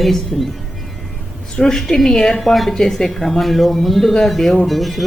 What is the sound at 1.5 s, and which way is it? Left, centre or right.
Speech, centre.